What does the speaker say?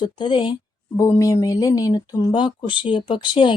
ಭೂಮಿಯ ಮೇಲೆ ನೀನು ತುಂಬ ಖುಷಿಯ ಪಕ್ಷಿಯಾಗಿ.